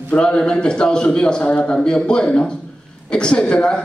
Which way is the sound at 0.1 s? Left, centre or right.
Centre.